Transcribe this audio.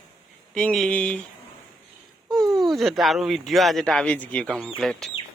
ટીંગલી, જો તારું વિડીયો આજે તો આવી જ ગયું કમ્પ્લીટ.